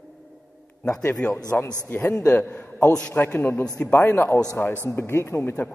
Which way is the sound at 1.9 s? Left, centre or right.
Left.